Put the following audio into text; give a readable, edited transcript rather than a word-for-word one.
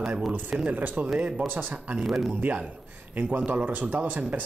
La evolución del resto de bolsas a nivel mundial. En cuanto a los resultados empresariales,